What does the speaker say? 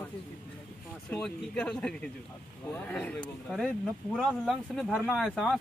वो की कर लगे जो? अरे न, पूरा लंग्स में भरना है सांस।